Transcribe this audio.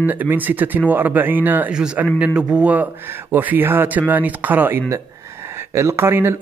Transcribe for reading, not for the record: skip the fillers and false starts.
من 46 جزءا من النبوة، وفيها 8 قرائن. القرينة.